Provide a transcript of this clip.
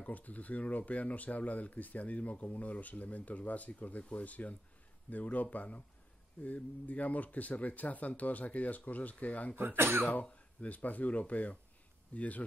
Constitución Europea no se habla del cristianismo como uno de los elementos básicos de cohesión de Europa, ¿no? Digamos que se rechazan todas aquellas cosas que han configurado el espacio europeo y eso.